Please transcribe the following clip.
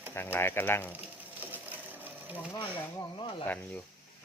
ทางหลายกำลัง ง่วงนอนแล้วง่วงนอนแล้ว กันอยู่